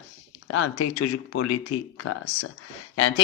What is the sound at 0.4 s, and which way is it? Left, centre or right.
Speech, left.